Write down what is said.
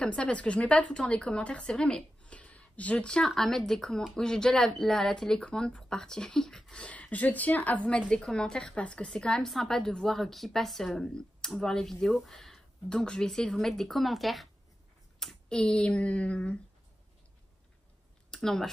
Comme ça, parce que je mets pas tout le temps des commentaires, c'est vrai, mais je tiens à mettre des commentaires. Oui, j'ai déjà la télécommande pour partir. Je tiens à vous mettre des commentaires parce que c'est quand même sympa de voir qui passe voir les vidéos. Donc, je vais essayer de vous mettre des commentaires. Et non, bah,